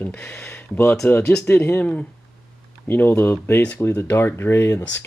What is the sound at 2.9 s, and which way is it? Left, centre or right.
Speech, left.